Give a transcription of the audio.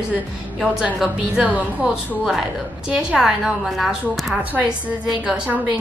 就是有整个鼻子的轮廓出来了。接下来呢，我们拿出卡翠丝这个香槟。